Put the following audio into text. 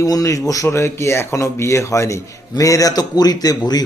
19 বছরে কি এখনো বিয়ে হয়নি? মেয়েরা তো কুড়িতে বুড়ি।